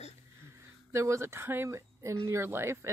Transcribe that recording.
There was a time in your life.